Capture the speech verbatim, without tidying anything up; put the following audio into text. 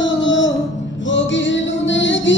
ভগিলো।